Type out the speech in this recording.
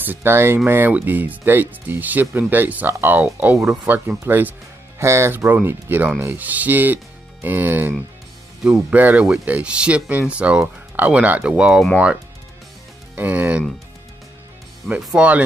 The thing, man, with these dates, these shipping dates are all over the fucking place. Hasbro need to get on their shit and do better with their shipping. So I went out to Walmart and McFarlane.